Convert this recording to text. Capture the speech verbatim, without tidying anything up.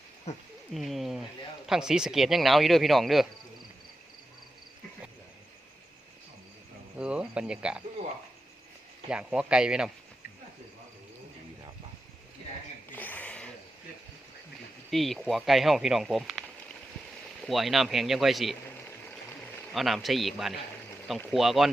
อืมทางศรีสะเกษยังหนาวอยู่เด้อพี่น้องเด้อ เออบรรยากาศ อย่างหัวไก่ไว้นำ ที่ขัวไก่เฮ้าพี่น้องผม ขัวให้น้ำแห้งยังค่อยสิ เอาน้ำใส่อีกบาดนี้ต้องขัวก่อน